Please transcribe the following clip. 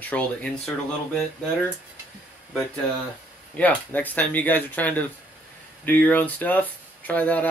Control the insert a little bit better. But yeah, next time you guys are trying to do your own stuff, try that out.